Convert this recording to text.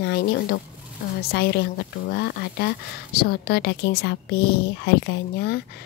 Nah, ini untuk sayur yang kedua ada soto daging sapi, harganya